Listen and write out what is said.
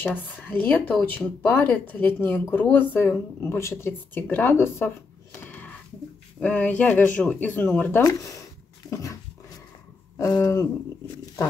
Сейчас лето, очень парит, летние грозы, больше 30 градусов. Я вяжу из норда. Так.